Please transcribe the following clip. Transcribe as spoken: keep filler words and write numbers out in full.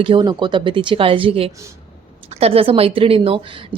घेऊ नको, तब्येतीची काळजी घे. तर जसं मैत्रिणींनो.